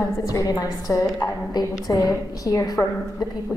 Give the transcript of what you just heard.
It's really nice to be able to hear from the people.